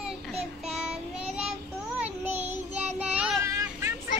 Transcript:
प्यार मेरा भूल नहीं जाना है।